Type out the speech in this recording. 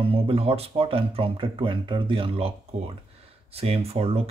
Mobile hotspot, I'm prompted to enter the unlock code. Same for